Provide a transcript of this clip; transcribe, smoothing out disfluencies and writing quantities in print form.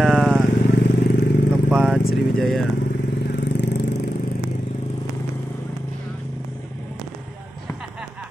Tempat Sriwijaya.